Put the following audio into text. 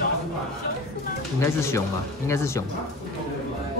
应该是熊吧，应该是熊。